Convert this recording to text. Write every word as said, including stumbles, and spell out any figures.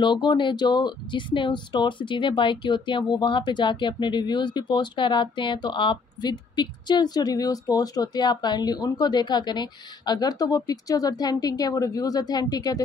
लोगों ने जो जिसने उस स्टोर से चीज़ें बाई की होती हैं, वो वहाँ पे जाके अपने रिव्यूज़ भी पोस्ट कराते हैं। तो आप विद पिक्चर्स जो रिव्यूज़ पोस्ट होते हैं, आप काइंडली उनको देखा करें। अगर तो वो पिक्चर्स ऑथेंटिक है, वो रिव्यूज़ ऑथेंटिक है, तो।